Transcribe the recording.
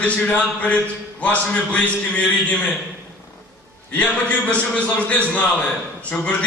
Бердичівлян, перед вашими близькими і рідними. І я хотів би, щоб ви завжди знали, що в